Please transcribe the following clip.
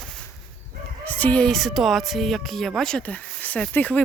З цієї ситуації, як є, бачите? Все, тих.